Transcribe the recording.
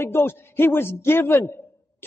Ghost. He was given.